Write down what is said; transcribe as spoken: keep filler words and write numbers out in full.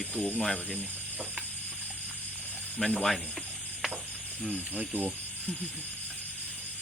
ตูกหน่อยประเทศนี้ แม่นไว้นี่ อืมไว้ตัว